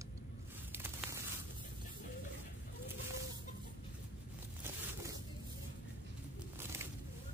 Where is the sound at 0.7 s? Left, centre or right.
Centre.